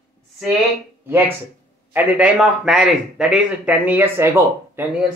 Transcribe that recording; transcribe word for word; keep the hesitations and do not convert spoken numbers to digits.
Say X at the time of marriage, that is ten years ago, ten years.